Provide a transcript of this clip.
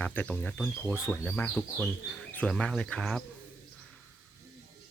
ครับแต่ตรงนี้ต้นโพสวยนะมากทุกคนสวยมากเลยครับ